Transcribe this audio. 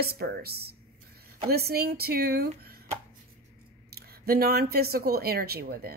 Whispers. Listening to the non-physical energy within.